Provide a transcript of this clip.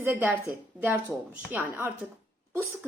Size dert olmuş. Yani artık bu sıkıntı.